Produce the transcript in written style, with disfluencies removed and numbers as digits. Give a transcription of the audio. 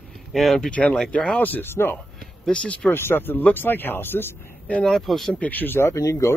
and pretend like they're houses. No, this is for stuff that looks like houses, and I post some pictures up, and you can go.